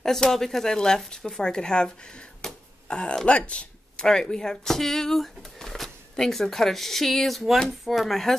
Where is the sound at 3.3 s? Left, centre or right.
Left.